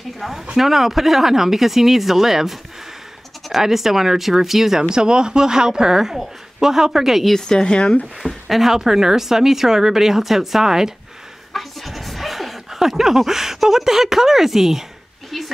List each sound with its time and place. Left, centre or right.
0.6 s speech: centre
7.3 s speech: centre
8.2 s speech: centre
11.5 s speech: centre